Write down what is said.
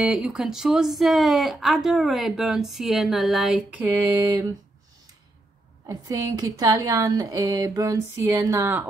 You can choose other burnt sienna, like I think Italian burnt sienna.